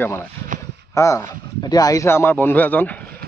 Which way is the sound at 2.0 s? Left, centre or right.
Left.